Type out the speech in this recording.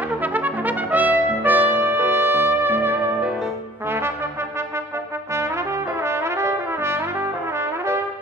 (no speech)